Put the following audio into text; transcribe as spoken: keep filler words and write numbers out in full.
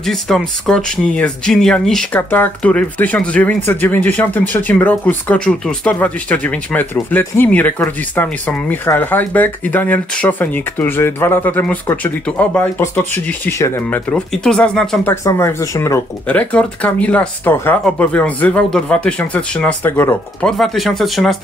Rekordzistą skoczni jest Jinya Nishikata, który w tysiąc dziewięćset dziewięćdziesiątym trzecim roku skoczył tu sto dwadzieścia dziewięć metrów. Letnimi rekordzistami są Michael Hayböck i Daniel Tschofenig, którzy dwa lata temu skoczyli tu obaj po sto trzydzieści siedem metrów. I tu zaznaczam tak samo jak w zeszłym roku. Rekord Kamila Stocha obowiązywał do dwa tysiące trzynastego roku. Po dwa tysiące trzynastym